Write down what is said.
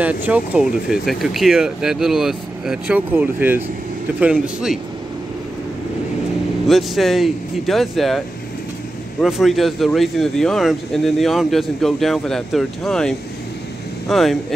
That chokehold of his, that Coquilla, that little chokehold of his to put him to sleep. Let's say he does that, referee does the raising of the arms, and then the arm doesn't go down for that third time, and